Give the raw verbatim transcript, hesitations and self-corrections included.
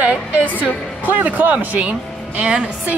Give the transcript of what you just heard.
Is to play the claw machine and see.